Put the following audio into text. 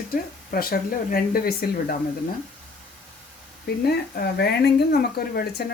പ്രഷറിൽ ഒരു 2 വിസിൽ വിടാം ഇതിന്. പിന്നെ വേണമെങ്കിൽ നമുക്കൊരു വെളിച്ചെണ്ണ.